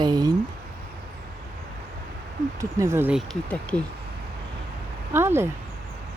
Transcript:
Ну, тут невеликий такий. Але